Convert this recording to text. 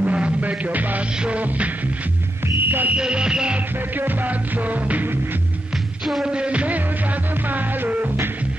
Make your bad so. Cause you make your bad so. To the milk and the Milo.